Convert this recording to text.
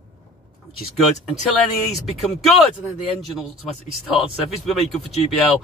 which is good, until any of these become good, and then the engine automatically starts. So if it's going to be good for GBL,